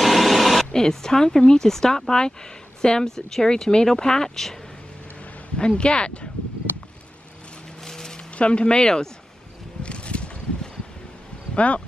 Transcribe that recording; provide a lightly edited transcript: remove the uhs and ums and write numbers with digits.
It is time for me to stop by Sam's Cherry Tomato Patch and get some tomatoes. Well,